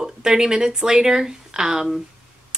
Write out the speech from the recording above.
30 minutes later,